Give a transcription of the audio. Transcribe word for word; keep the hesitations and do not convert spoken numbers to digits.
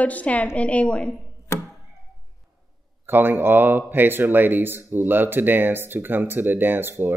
Coach Tam in A one. Calling all Pacer ladies who love to dance to come to the dance floor.